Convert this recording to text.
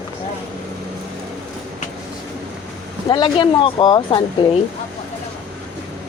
Lalagyan mo ako, sand clay.